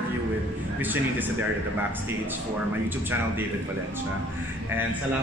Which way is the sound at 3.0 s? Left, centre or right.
Centre.